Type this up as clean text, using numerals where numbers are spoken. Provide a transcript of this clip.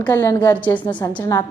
కళ్యాణ్ గారు చేసిన సంచలనాత్మక.